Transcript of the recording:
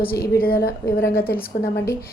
ఈ వీడియోలో వివరంగా తెలుసుకుందామండి.